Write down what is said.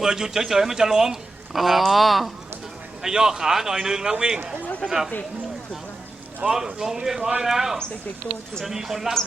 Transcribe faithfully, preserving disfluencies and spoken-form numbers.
ผื่อหยุดเฉยๆมันจะล้ม อ๋อ นะครับ ให้ย่อขาหน่อยนึงแล้ววิ่งนะครับ พอลงเรียบร้อยแล้ว จะมีคนรับ